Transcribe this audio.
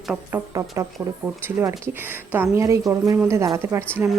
Top top top top করে পড়ছিল আর কি। তো আমি আর এই গরমের মধ্যে দাঁড়াতে পারছিলাম না।